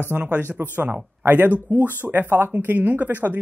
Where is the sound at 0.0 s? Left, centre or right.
Right.